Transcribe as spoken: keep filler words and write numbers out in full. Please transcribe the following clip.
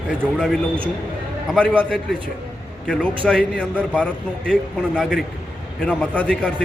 એ જોવડાવી લઉં છું. અમારી વાત એટલી છે કે લોકશાહીની અંદર ભારતનો એક પણ નાગરિક એના મતાધિકારથી.